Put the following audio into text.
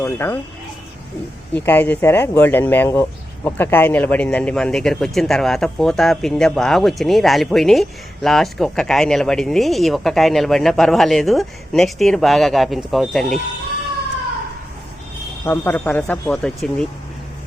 ఉంటాం. ఈ కాయ చూసారా, గోల్డెన్ మ్యాంగో. ఒక్క కాయ నిలబడిందండి మన దగ్గరకు వచ్చిన తర్వాత. పూత పిందె బాగా వచ్చినాయి, రాలిపోయినాయి. లాస్ట్కి ఒక్క కాయ నిలబడింది. ఈ ఒక్క కాయ నిలబడినా పర్వాలేదు, నెక్స్ట్ ఇయర్ బాగా కాపించుకోవచ్చండి. పంపర పనస పూత వచ్చింది.